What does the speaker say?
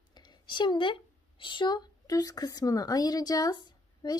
Şimdi şu düz kısmını ayıracağız ve